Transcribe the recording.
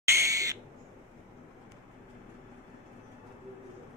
(no speech)